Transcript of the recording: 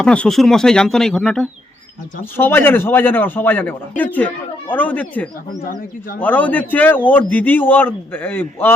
আপনার শ্বশুর মশাই জানতো না এই ঘটনাটা? সবাই জানে, সবাই জানে, ওরা সবাই জানে, ওরা দেখছে, ওরাও দেখছে, ওরাও দেখছে। ওর দিদি, ওর।